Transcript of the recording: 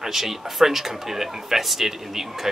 Actually, a French company that invested in the Ukko